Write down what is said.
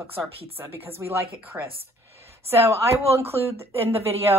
Cooks our pizza because we like it crisp. So I will include in the video.